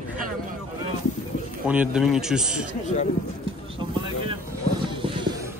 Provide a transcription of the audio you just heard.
17 300.